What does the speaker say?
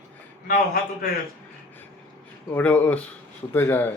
না, হাত উঠে গেছে। ওটা ও শুতে যায়।